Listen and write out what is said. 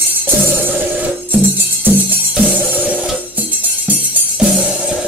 (no speech)